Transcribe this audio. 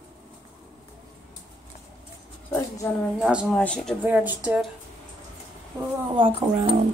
Ladies and gentlemen, that's my YouTube video I just did. We'll walk around.